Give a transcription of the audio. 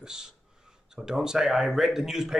So don't say, I read the newspaper.